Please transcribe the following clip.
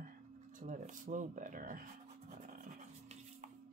To let it flow better. Hold on.